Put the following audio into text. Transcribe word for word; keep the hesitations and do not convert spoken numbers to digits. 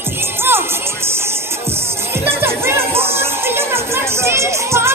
Uh. It looks a real in your reflection.